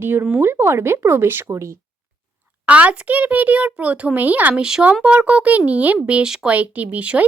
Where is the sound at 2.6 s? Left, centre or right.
Centre.